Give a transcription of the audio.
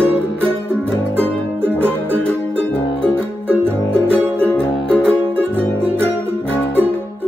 (no speech)